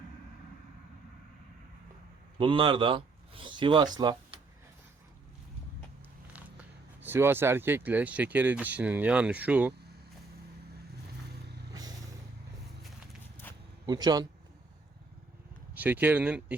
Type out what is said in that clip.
Bunlar da Sivas erkekle şeker dişinin, yani şu uçan şekerinin.